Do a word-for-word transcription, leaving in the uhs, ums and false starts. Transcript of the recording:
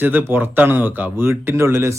ഇത് പുറത്താണെന്ന് വെക്കുക, വീട്ടിന്റെ ഉള്ളിൽ.